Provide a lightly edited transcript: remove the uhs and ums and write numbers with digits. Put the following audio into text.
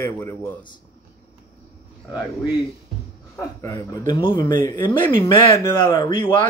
What it was. Like we. Right, but the movie made me mad that I rewatched.